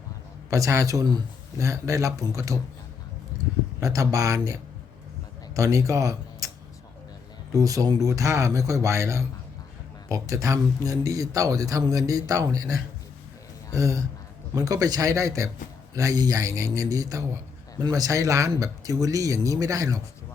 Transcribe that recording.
ประชาชนนะได้รับผลกระทบ รัฐบาลเนี่ย ตอนนี้ก็ ดูทรงดูท่าไม่ค่อยไหวแล้ว บอกจะทำเงินดิจิตอลจะทำเงินดิจิตอลเนี่ยนะ เออ มันก็ไปใช้ได้แต่รายใหญ่ๆไงเงินดิจิตอลอ่ะมันมาใช้ร้านแบบจิวเวลรี่อย่างนี้ไม่ได้หรอก